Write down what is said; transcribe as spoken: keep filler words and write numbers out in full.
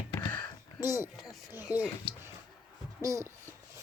D. L. B.